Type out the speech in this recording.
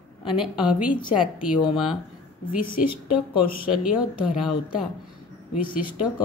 અને આવી જાતિઓમાં વિશિષ્ટ કૌશલ્ય ધરાવતા, વિશિષ્ટ.